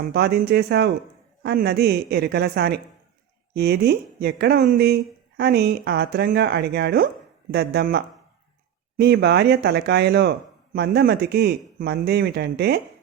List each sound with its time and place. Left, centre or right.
0.1 s speech: right